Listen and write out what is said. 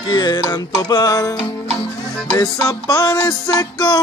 Quieran topar, desaparece con.